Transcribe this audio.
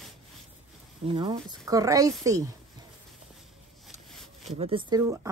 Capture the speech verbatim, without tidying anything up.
You know, it's crazy. Give it this little.